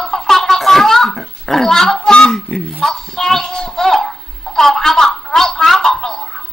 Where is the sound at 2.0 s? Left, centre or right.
Centre.